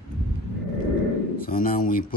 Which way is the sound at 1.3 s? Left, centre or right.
Left.